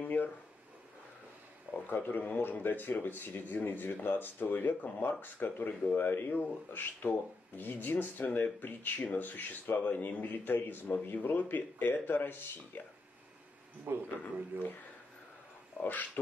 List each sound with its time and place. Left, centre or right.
0.0 s a sound: left
1.9 s speech: left
14.0 s speech: left
15.8 s speech: left